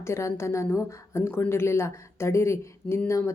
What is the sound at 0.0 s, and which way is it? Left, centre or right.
Speech, left.